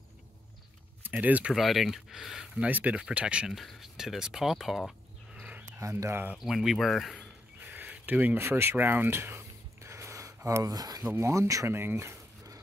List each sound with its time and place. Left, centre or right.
1.0 s speech: right
1.5 s speech: centre
2.7 s speech: centre
5.4 s a sound: centre
5.8 s speech: right
6.3 s speech: centre
7.6 s a sound: right
8.4 s a sound: right
10.7 s speech: right
11.1 s speech: right